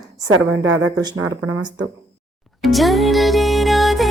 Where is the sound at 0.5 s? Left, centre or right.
Right.